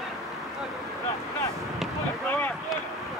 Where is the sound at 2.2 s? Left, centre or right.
Left.